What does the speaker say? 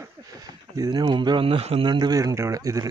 ഇതിന് മുമ്പേ വന്ന് ഒന്ന് രണ്ട് പേരുണ്ട് ഇവിടെ ഇതിൽ.